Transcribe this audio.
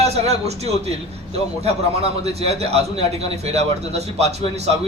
या सगळ्या गोष्टी होतील तेव्हा मोठ्या प्रमाणामध्ये जे आहे ते अजून या ठिकाणी फेऱ्या वाढतील. जशी पाचवी आणि सहावी.